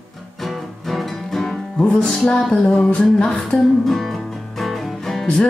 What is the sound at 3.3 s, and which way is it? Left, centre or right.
Music, centre.